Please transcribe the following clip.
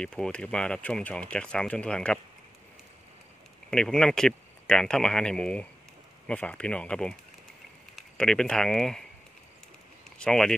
ผู้ที่มารับชมช่องแจ็คสามชนทุกท่านครับ วันนี้ผมนำคลิปการทำอาหารให้หมู มาฝากพี่น้องครับผม ตัวนี้เป็นถัง 200 ลิตร